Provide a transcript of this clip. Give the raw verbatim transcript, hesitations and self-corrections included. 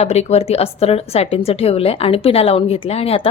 फॅब्रिकवरती अस्तर सॅटिनचं ठेवलंय आणि पिना लावून घेतलंय आणि आता.